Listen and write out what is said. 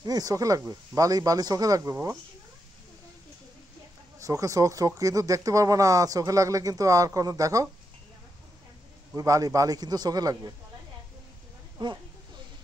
চোখে লাগবে বালি, বালি চোখে লাগবে বাবা, চোখে চোখ চোখ কিন্তু দেখতে পারবো না, চোখে লাগলে কিন্তু আর কোনো, দেখো ওই বালি বালি কিন্তু চোখে লাগবে।